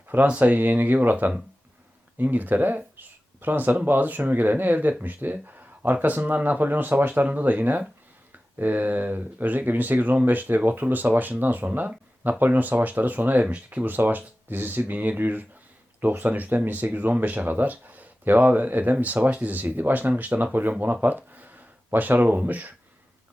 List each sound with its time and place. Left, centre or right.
0.3 s speech: right